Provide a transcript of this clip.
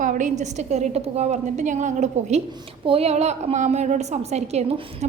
അവിടെയും ജസ്റ്റ് കയറിയിട്ട് പോകാൻ പറഞ്ഞിട്ട് ഞങ്ങൾ അങ്ങോട്ട് പോയി. അവൾ മാമയോട് സംസാരിക്കുകയായിരുന്നു.